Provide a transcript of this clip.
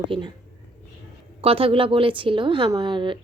কিনা। কথাগুলো বলেছিল আমার।